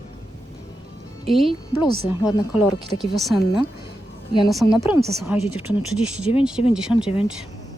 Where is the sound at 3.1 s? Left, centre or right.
Centre.